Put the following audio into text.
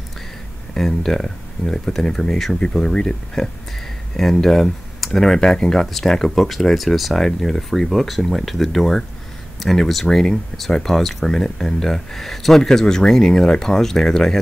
And, you know, they put that information for people to read it. And then I went back and got the stack of books that I had set aside near the free books and went to the door. And it was raining, so I paused for a minute. And it's only because it was raining that I paused there that I had